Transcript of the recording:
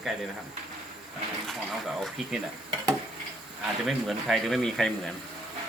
ใกล้เลยนะครับ ตั้งน้ำร้อนเอาก็เอาพริกนี่แหละ อาจจะไม่เหมือนใครหรือไม่มีใครเหมือน